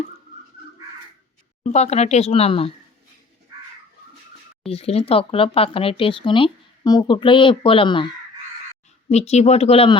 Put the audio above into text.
పక్కన పెట్టేసుకున్నామ్మా. తీసుకుని తొక్కలో పక్కన పెట్టేసుకుని మూకుట్లో వేపుకోవాలమ్మా. మిర్చి పట్టుకోవాలమ్మా.